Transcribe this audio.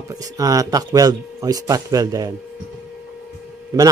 Tack weld o spot weld. Ayan. Diba?